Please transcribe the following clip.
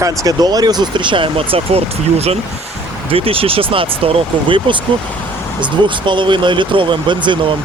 Американських доларів. Зустрічаємо, це Ford Fusion 2016 року випуску з 2,5 літровим бензиновим.